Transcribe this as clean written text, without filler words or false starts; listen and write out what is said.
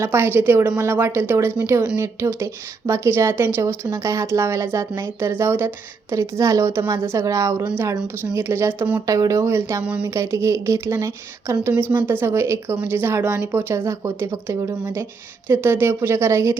पाहिजे तेवढं, मला वाटेल तेवढंच मी नीट ठेवते. बाकीच्या त्यांच्या वस्तूंना काय हात लावायला जात नाही. तर जाऊ द्यात. तर इथं झालं होतं माझं सगळं आवरून, झाडून पुसून घेतलं. जास्त मोठा व्हिडिओ होईल त्यामुळे मी काही ते घेतलं नाही, कारण तुम्हीच म्हणता सगळं एक म्हणजे झाडू आणि पोछाच दाखवते फक्त व्हिडिओमध्ये. तिथं देवपूजा करायला घेतली.